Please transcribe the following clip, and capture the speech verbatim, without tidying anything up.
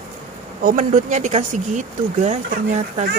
Oh, mendutnya dikasih gitu guys ternyata.